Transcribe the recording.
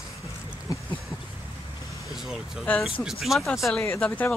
Izvolite. Smatrate li da bi trebalo